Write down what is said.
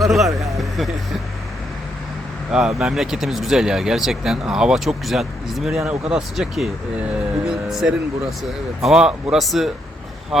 Var yani. Ya, memleketimiz güzel ya gerçekten. Hava çok güzel. İzmir yani o kadar sıcak ki. Bugün serin burası, evet. Ama burası.